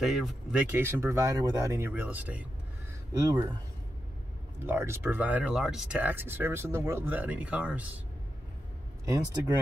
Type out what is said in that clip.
Vacation provider without any real estate. Uber, largest provider, largest taxi service in the world without any cars. Instagram.